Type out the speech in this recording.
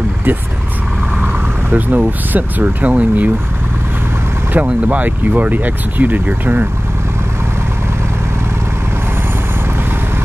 Distance. There's no sensor telling the bike you've already executed your turn.